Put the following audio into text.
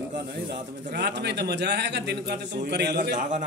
नहीं, रात में तो मजा आएगा, दिन का तो तुम कर ही लोगे।